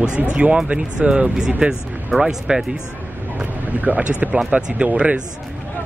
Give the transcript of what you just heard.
Obosiți. Eu am venit să vizitez rice paddies, adică aceste plantații de orez.